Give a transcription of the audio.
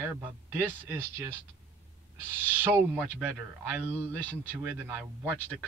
But this is just so much better. I listened to it and I watched the